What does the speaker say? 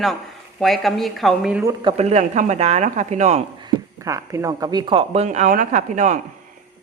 น้องหวยก็มีเขามีรุดก็เป็นเรื่องธรรมดาเนาะค่ะพี่น้องค่ะ พี่น้องก็วิเคราะห์เบิ่งเอานะคะพี่น้อง